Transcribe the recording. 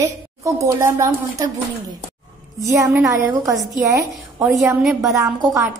इसको golden brown होने तक भूनेंगे। ये हमने नारियल को कस दिया है और ये हमने बादाम को काट।